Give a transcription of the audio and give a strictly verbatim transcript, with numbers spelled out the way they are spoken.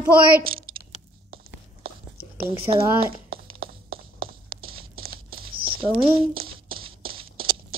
Teleport. Thanks a lot. Let's go in.